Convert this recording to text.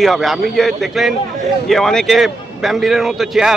হবে। আমি যে দেখলেন যে অনেকে ব্যাম্বিরের মতো চেহারা।